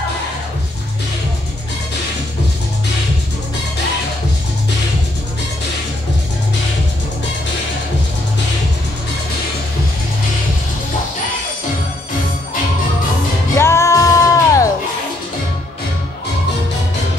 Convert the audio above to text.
Yes.